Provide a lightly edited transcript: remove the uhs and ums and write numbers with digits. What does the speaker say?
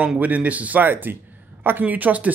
Wrong within this society. How can you trust this?